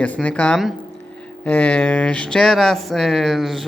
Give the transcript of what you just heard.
Підписникам. Ще раз.